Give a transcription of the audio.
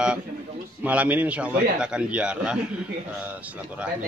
Malam ini insya Allah kita akan ziarah silaturahmi.